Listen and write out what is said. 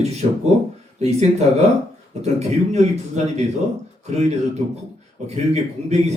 주셨고 또 이 센터가 어떤 교육력이 분산이 돼서 그로 인해서 또 교육의 공백이.